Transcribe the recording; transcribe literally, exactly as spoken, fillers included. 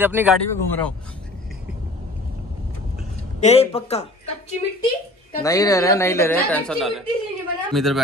अपनी गाड़ी में घूम रहा हूँ। ये पक्का कच्ची मिट्टी। नहीं ले रहे, नहीं ले रहे, टेंशन ना ले। इधर।